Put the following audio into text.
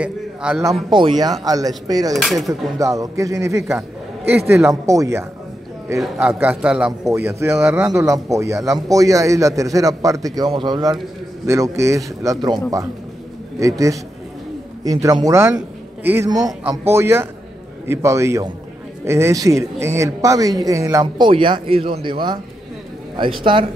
A la ampolla a la espera de ser fecundado. ¿Qué significa? Esta es la ampolla. Acá está la ampolla. Estoy agarrando la ampolla. La ampolla es la tercera parte que vamos a hablar de lo que es la trompa. Este es intramural, istmo, ampolla y pabellón. Es decir, en el pabellón, en la ampolla es donde va a estar.